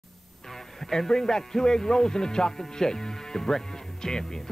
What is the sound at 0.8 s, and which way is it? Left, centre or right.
Speech, centre.